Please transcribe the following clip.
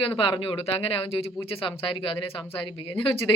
ഒന്ന് പറഞ്ഞു കൊടുത്തു. അങ്ങനെ അവൻ ചോദിച്ചു പൂച്ച സംസാരിക്കും, അതിനെ സംസാരിപ്പിക്കുക. ഞാൻ ചോദിച്ചു.